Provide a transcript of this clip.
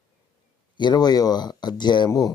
20వ అధ్యాయము.